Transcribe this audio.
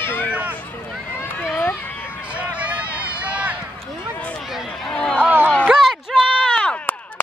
Good. Good job!